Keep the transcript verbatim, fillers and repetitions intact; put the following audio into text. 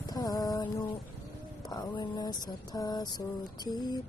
ทานุ ภาวนาสัทธาโสที